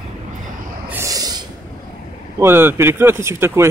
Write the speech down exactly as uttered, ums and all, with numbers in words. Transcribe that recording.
Вот этот перекресточек такой.